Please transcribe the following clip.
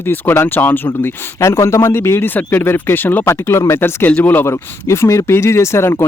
తీసుకోవడానికి ఛాన్స్ ఉంటుంది. అండ్ కొంతమంది బీఈడీ సర్టిఫికేట్ వెరిఫికేషన్లో పర్టికులర్ మెథడ్స్కి ఎలిజిబుల్ అవ్వరు. ఇఫ్ మీరు పీజీ చేశారనుకోండి.